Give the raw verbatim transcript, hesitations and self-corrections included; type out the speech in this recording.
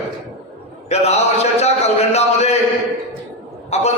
या दहा वर्षाच्या कालखंडामध्ये आपण.